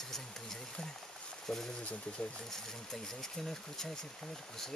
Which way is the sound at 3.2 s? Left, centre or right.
Centre.